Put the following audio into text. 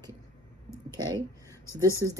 Okay, so this is